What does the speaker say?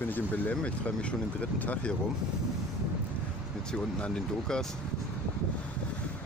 Bin ich in Belém, ich treibe mich schon den dritten Tag hier rum. Jetzt hier unten an den Dokas.